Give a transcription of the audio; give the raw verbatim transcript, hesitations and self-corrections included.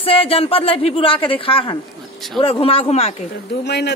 से जनपद ले भी बुला के देखा हन। अच्छा। पूरा घुमा घुमा के। तो दो महीना।